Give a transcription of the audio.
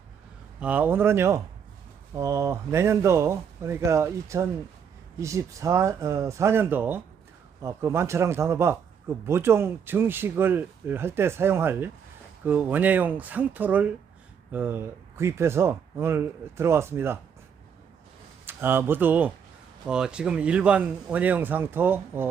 오늘은요, 내년도 그러니까 2024년도 그 만차랑 단호박 그 모종 증식을 할 때 사용할 그 원예용 상토를 구입해서 오늘 들어왔습니다. 모두 지금 일반 원예용 상토